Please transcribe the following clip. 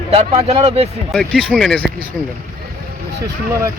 4-5 জনেরও বেশি। কি শুনলেন এসে, কি শুনলেন? এসে শুনলাম।